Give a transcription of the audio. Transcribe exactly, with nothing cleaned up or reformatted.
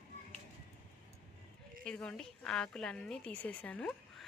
ఇదిగోండి, ఆకులన్నీ తీసేసాను.